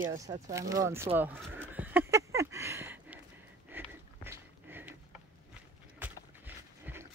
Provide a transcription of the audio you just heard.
Yes, that's why I'm going slow.